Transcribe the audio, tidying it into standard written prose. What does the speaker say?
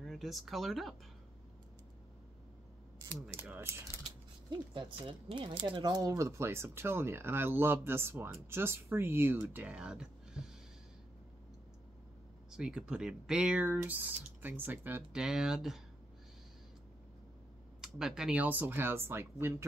There it is colored up. Oh my gosh. I think that's it. Man, I got it all over the place, I'm telling you. And I love this one. Just for you, Dad. So you could put in bears, things like that, Dad. But then he also has like winter.